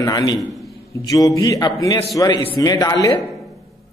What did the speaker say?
बनानी, जो भी अपने स्वर इसमें डाले।